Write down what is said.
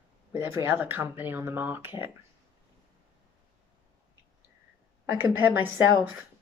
with every other company on the market. I compare myself